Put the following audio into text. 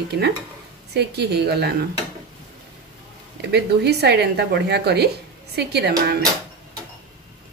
କିନା ସେକି ହେଇଗଲାନ। ଏବେ ଦୁହି ସାଇଡ୍ ଏନ୍ତା ବଢ଼ିଆ କରି ସେକିଦେମା ଆମେ।